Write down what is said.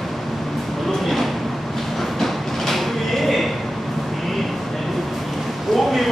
ลูกนี่ มี มีในรูป กูมี